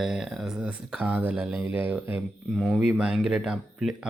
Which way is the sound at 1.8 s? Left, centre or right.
Right.